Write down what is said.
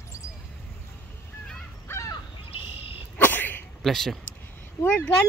Bless you. We're gonna.